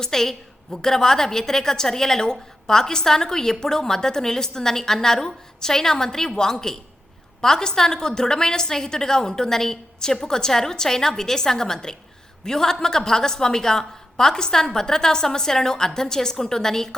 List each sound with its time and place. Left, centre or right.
0.0 s a woman's voice: centre